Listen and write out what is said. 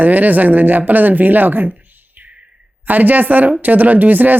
అది వేరే సంగతి, నేను చెప్పలేదని ఫీల్ అవ్వకండి. అరిచేస్తారు, చేతిలోంచి విసిరేస్తారు.